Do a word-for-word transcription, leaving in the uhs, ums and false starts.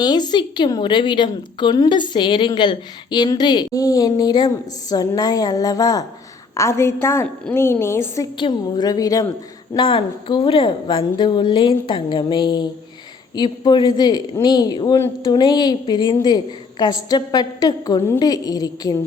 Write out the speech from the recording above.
நேசிக்கும் உறவிடம் கொண்டு சேருங்கள் என்று நீ என்னிடம் சொன்னாய் அல்லவா? அதைத்தான் நீ நேசிக்கும் உறவிடம் நான் கூற வந்து உள்ளேன் தங்கமே. இப்பொழுது நீ உன் துணையை பிரிந்து கஷ்டப்பட்டு கொண்டு இருக்கின்ற.